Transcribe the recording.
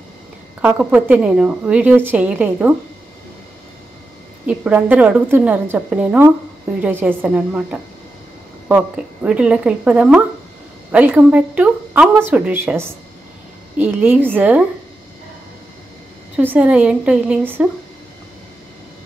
కాకపోతే నేను వీడియో చేయలేదు. ఇప్పుడు అందరూ అడుగుతున్నారని చెప్పి నేను వీడియో చేశాను అనమాట. ఓకే, వీడియోలోకి వెళ్ళిపోదామా? Welcome back to Amma's food dishes. ఈ లీవ్స్ చూసారా, ఏంటో ఈ లీవ్స్?